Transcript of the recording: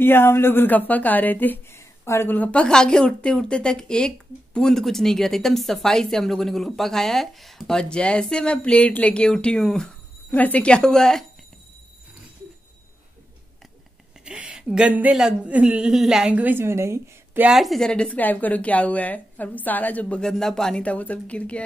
यहाँ हम लोग गोलगप्पा खा रहे थे और गोलगप्पा खा के उठते उठते तक एक बूंद कुछ नहीं गिरा था, एकदम सफाई से हम लोगों ने गोलगप्पा खाया है। और जैसे मैं प्लेट लेके उठी हूँ वैसे क्या हुआ है, गंदे लैंग्वेज में नहीं, प्यार से जरा डिस्क्राइब करो क्या हुआ है। और वो सारा जो गंदा पानी था वो सब गिर गया।